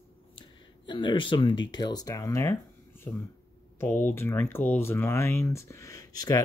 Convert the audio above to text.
And there's some details down there. Some folds and wrinkles and lines. She's got